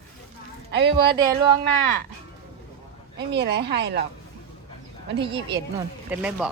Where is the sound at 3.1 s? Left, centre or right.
Right.